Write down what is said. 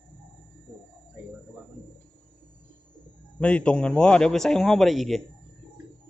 ไอ้ว่าแต่ว่ามัน ไม่ได้ตรงกันบ่เดี๋ยวไปใส่ของเฮาบ่ได้อีกเด้